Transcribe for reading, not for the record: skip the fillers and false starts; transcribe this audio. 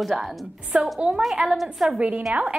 Done. So all my elements are ready now,